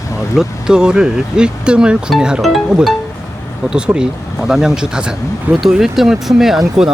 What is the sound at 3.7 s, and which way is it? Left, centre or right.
Speech, centre.